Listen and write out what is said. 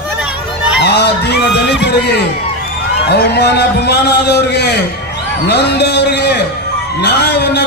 ಆ ದೀನ ದಲಿತರಿಗೆ, ಅವಮಾನ ಅಪಮಾನ ಆದವ್ರಿಗೆ, ನೊಂದವ್ರಿಗೆ ನ್ಯಾಯವನ್ನು.